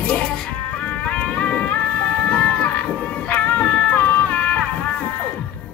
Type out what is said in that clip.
Yeah.